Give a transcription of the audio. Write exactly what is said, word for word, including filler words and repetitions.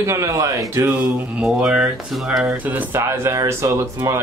We're gonna like do more to her, to the size of her, so it looks more like